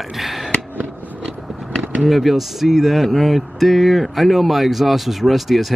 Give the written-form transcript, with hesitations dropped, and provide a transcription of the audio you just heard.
I don't know if y'all see that right there. I know my exhaust was rusty as